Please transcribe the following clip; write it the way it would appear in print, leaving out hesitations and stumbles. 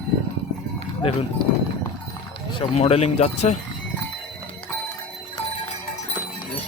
দেখুন সব মডেলিং যাচ্ছে।